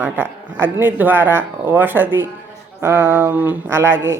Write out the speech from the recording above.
అగ్ని ద్వారా ఓషధి అలాగే.